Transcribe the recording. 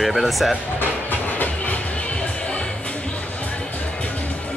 A bit of the set.